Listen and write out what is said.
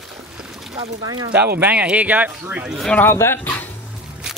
Double banger. Double banger. Here you go. You want to hold that?